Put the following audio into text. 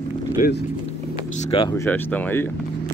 Beleza? Os carros já estão aí.